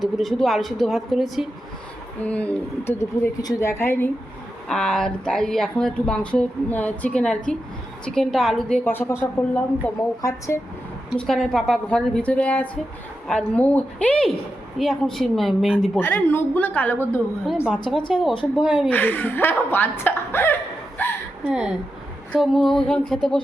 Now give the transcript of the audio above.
দুপুরে শুধু আলু সিদ্ধ ভাত করেছি, তো দুপুরে কিছু দেখায়নি। আর তাই এখন একটু মাংস, চিকেন আর কি, চিকেনটা আলু দিয়ে কষা কষা করলাম। তো মৌ খাচ্ছে, মুস্কানের পাপা ঘরের ভিতরে আছে। আর মৌ এই এখন সে মেহেন্দি পড়ছে। আরে নখগুলো কালো করে দেবো। মানে বাচ্চা কাচ্চা অসভ্য হয় আমি দেখি। বাচ্চা। হ্যাঁ, তো মৌ এখন খেতে বসে।